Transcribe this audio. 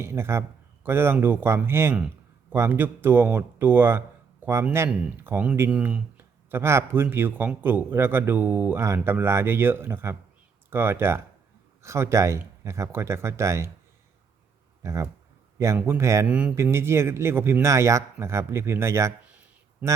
นะครับ ก็จะต้องดูความแห้ง ความยุบตัวหดตัว ความแน่นของดิน สภาพพื้นผิวของกรุแล้วก็ดูอ่านตำราเยอะๆนะครับ ก็จะ เข้าใจนะครับ ก็จะเข้าใจ นะครับ อย่างขุนแผนพิมพ์นี้ที่เรียกว่าพิมพ์หน้ายักษ์นะครับ เรียกพิมพ์หน้ายักษ์